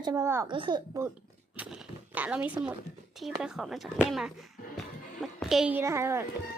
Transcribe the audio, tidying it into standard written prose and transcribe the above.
จะมาบอกก็คืออุ๊ย เรามีสมุดที่ไปขอมาจากแม่มา เมื่อกี้นะคะ